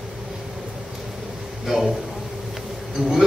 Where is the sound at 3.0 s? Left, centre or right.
Centre.